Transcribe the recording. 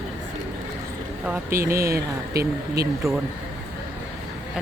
แต่ว่าปีนี้น่ะเป็นบินโดรน